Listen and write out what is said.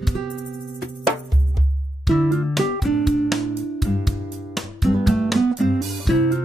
(no speech)